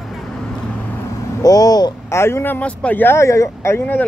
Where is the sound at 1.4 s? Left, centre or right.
Left.